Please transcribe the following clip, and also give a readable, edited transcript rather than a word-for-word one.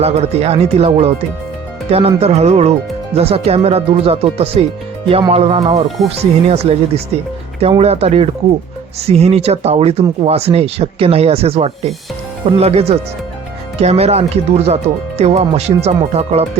करते आणि तिला वळवते. त्यानंतर हळूहळू जसा कॅमेरा दूर जातो तसे या माळरानावर खूप सिंहिणी असल्याचे दिसते. त्यामुळे आता रेडकू सिंहिणीच्या तावडीतून वाचणे शक्य नाही असेच वाटते. पण लगेचच कॅमेरा आणखी दूर जातो तेव्हा म्हशींचा मोठा कळप.